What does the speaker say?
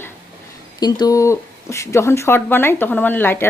কিন্তু যখন শর্ট বানাই তখন আমার লাইটের।